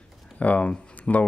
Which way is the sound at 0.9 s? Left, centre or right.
Left.